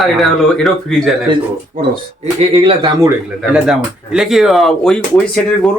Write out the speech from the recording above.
আর এটা হলো, এটাও ফ্রিজিয়ানের ক্রস। এগুলা দামুর, এগুলা। এটা দাম। এটা কি ওই সেটের গরু?